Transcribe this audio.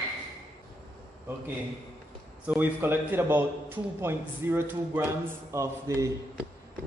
Okay, so we've collected about 2.02 grams of the